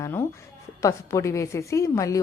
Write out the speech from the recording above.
పసుపు పొడి వేసేసి మళ్ళీ.